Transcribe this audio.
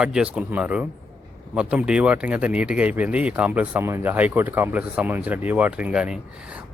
చేసుకుంటున్నారు. మొత్తం డీవాటరింగ్ అయితే నీట్గా అయిపోయింది. ఈ కాంప్లెక్స్ సంబంధించి, high court complex సంబంధించిన డీవాటరింగ్ కానీ.